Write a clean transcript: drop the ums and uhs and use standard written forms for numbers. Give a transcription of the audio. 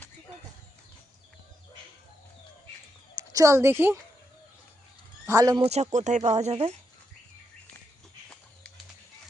চল দেখি ভালো মোচা কোথায় পাওয়া যাবে।